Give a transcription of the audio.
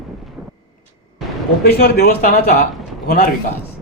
कोपेश्वर देवस्थानाचा होणार विकास.